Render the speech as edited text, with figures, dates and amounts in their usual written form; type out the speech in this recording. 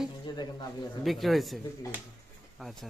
এই যে দেখেন নাভি আছে। বিক্রি হয়েছে। বিক্রি হয়েছে। আচ্ছা।